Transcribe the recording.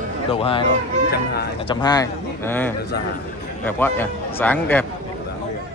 Đầu hai thôi. 120. 120. Đấy. Đẹp quá nhỉ. Dáng đẹp.